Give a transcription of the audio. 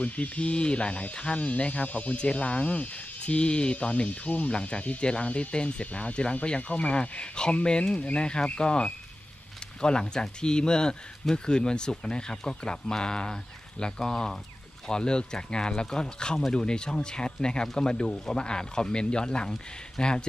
คุณพี่ๆหลาย ๆ ท่านนะครับ ขอบคุณเจลังที่ตอน1 ทุ่มหลังจากที่เจลังได้เต้นเสร็จแล้วเจลังก็ยังเข้ามาคอมเมนต์นะครับ ก็หลังจากที่เมื่อคืนวันศุกร์นะครับ ก็กลับมาแล้วก็พอเลิกจากงานแล้วก็เข้ามาดูในช่องแชทนะครับ ก็มาดูก็มาอ่านคอมเมนต์ย้อนหลังนะครับ